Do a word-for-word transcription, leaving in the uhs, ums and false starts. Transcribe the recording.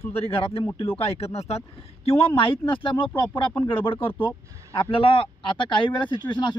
तरी घरातले मोठी लोक ऐकत नसतात किंवा माहीत नसल्यामुळं प्रॉपर आपण गडबड करतो. आपल्याला आता काही वेळा सिच्युएशन अशी.